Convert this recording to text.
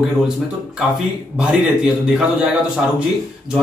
के रोल्स में, तो काफी भारी रहती है। तो देखा तो जाएगा तो शाहरुख जी।